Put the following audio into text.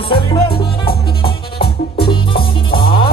Limón.